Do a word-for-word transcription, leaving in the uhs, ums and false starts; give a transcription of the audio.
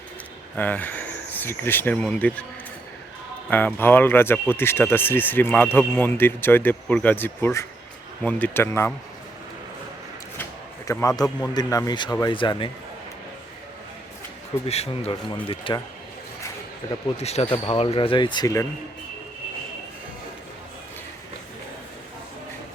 শ্রীকৃষ্ণের মন্দির, ভাওয়াল রাজা প্রতিষ্ঠাতা শ্রী শ্রী মাধব মন্দির, জয়দেবপুর, গাজীপুর মন্দিরটার নাম। এটা মাধব মন্দির নামেই সবাই জানে। খুবই সুন্দর মন্দিরটা। এটা প্রতিষ্ঠাতা ভাওয়াল রাজাই ছিলেন।